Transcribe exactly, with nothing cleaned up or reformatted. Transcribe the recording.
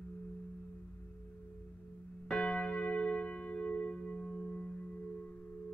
(no speech)